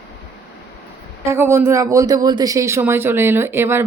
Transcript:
দেখো বন্ধুরা, বলতে বলতে সেই সময় চলে এলো। এবার।